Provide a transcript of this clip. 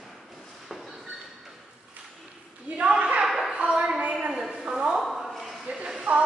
You don't have to call her name in the tunnel. You just call